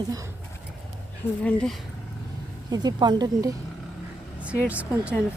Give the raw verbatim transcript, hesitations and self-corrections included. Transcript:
ఇవ్వండి, ఇది పండు అండి. సీడ్స్ కొంచెం.